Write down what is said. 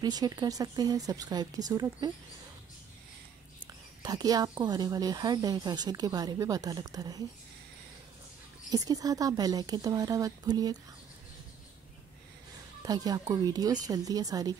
Appreciate कर सकते हैं सब्सक्राइब की सूरत में, ताकि आपको आने वाले हर नए फैशन के बारे में पता लगता रहे। इसके साथ आप बेल आइकन दबाना मत भूलिएगा, ताकि आपको वीडियोस जल्दी आसानी।